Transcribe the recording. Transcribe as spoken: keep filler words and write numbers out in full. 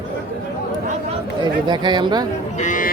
এই যে দেখাই আমরা।